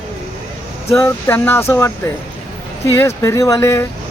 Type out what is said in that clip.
जर त्यांना असं वाटतंय की हे फेरीवाले.